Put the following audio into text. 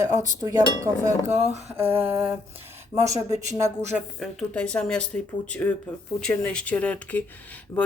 Octu jabłkowego. Może być na górze tutaj zamiast tej płóciennej ściereczki, bo